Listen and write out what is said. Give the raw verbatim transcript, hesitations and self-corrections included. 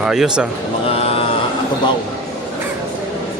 Ayos ah. Mga atubaw.